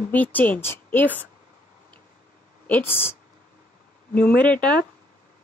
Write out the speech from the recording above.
Be changed if its numerator.